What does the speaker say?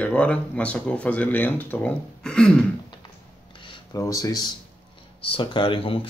Agora, mas só que eu vou fazer lento, tá bom? Para vocês sacarem como que